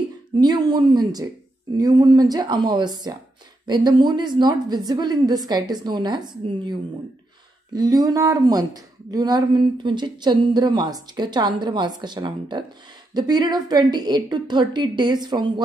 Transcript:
New moon म्हणजे अमावस्या. When the moon is not visible in the sky, it is known as new moon. Lunar month. Lunar month म्हणजे चंद्रमास किंवा चांद्रमास कशाला म्हणतात? The period of 28 to 30 days from.